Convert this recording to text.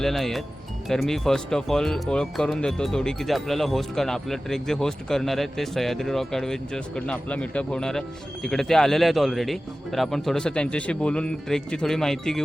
नाही आहेत. तर मी first of all ओळख करून देतो थोडी की जे आपल्याला होस्ट करणार, आपलं ट्रेक जे होस्ट करणार आहे ते सह्याद्री रॉक ॲडव्हेंचर्सकडनं आपला मीटअप होणार आहे. तिकडे ते आलेले आहेत ऑलरेडी. तर आपण थोडंसं त्यांच्याशी बोलून ट्रेकची थोडी माहिती घेऊ.